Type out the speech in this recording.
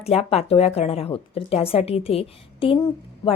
पातोळ्या करणार आहोत. तर त्यासाठी इथे 3